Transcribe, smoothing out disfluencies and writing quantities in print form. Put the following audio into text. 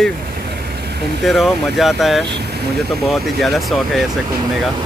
घूमते रहो, मज़ा आता है। मुझे तो बहुत ही ज़्यादा शौक है ऐसे घूमने का।